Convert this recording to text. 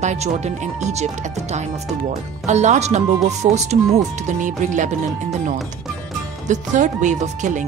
By Jordan and Egypt at the time of the war. A large number were forced to move to the neighboring Lebanon in the north. The third wave of killing